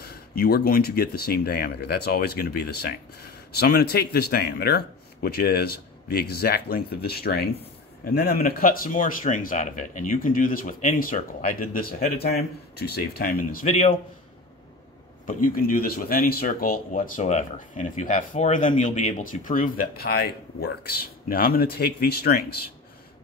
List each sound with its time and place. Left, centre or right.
0.0 s speech: left
15.2 s speech: left